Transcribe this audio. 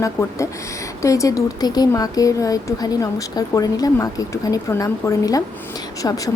করতে। তো এই যে দূর থেকেই মাকে একটুখানি নমস্কার করে নিলাম, মাকে একটুখানি প্রণাম করে নিলাম। সব সময়।